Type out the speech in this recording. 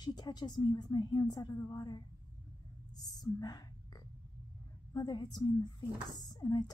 She catches me with my hands out of the water. Smack. Mother hits me in the face, and I